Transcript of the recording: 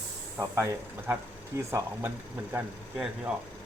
ต่อไปบรรทัดที่2มันเหมือนกันแก้ที่ออก